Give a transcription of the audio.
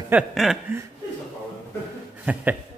There's no problem.